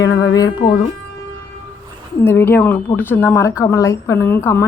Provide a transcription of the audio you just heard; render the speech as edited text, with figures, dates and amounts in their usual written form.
எனது போதும். இந்த வீடியோ உங்களுக்கு பிடிச்சிருந்தா மறக்காமல் லைக் பண்ணுங்கள், கமெண்ட்.